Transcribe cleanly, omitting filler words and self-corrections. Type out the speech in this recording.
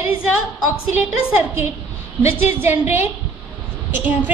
There is a oscillator circuit which is generate.